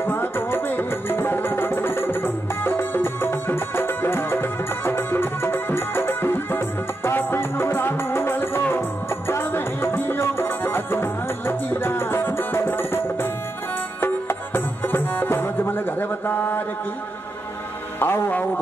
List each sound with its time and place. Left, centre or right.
0.0 s music: left
17.9 s music: left